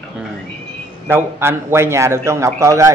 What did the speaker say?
Ừ. Đâu anh quay nhà được cho Ngọc coi coi.